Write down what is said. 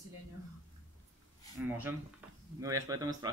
Населению. Можем. Ну, я ж поэтому и спрашиваю.